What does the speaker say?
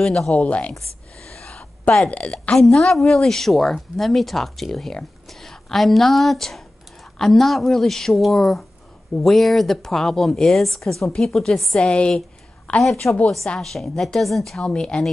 Doing the whole length. But I'm not really sure. Let me talk to you here. I'm not really sure where the problem is, because when people just say, I have trouble with sashing, that doesn't tell me anything.